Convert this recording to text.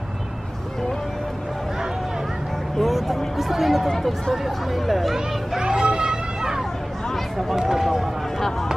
Oh, gusto ko yung natugtog, Story of My Life.